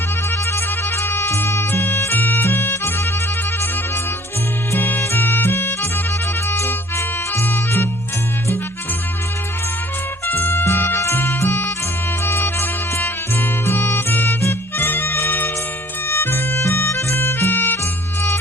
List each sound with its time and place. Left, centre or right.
0.3 s music: left
4.7 s music: left
10.2 s music: left